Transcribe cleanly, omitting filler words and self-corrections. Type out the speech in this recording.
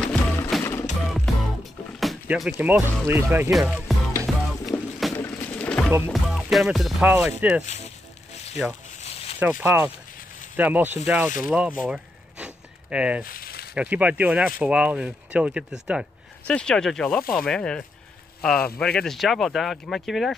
Yep, we can mulch the leaves right here. So get them into the pile like this. You know, several piles. Then I mulch them down with the lawnmower. And keep on doing that for a while until we get this done. So this is Joe Joe Joe Lawnmower Man, and when I get this job all done, I might give you an extra.